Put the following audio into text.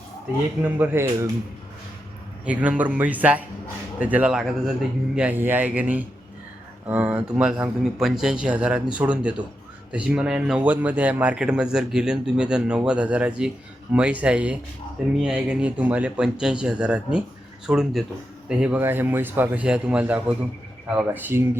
तर एक नंबर हे, एक नंबर म्हैस आहे. तर ज्याला लागत असेल ते घेऊन घ्या. हे आहे की नाही, तुम्हाला सांगतो मी 85,000त सोडून देतो. तशी म्हणा 90मध्ये आहे. मार्केटमध्ये जर गेले ना तुम्ही तर 90,000ची म्हैस आहे, तर मी आहे का नाही तुम्हाला 85,000तनी सोडून देतो. तर हे बघा, हे म्हैस पहा कशी आहे, तुम्हाला दाखवतो. हा बघा शिंगी.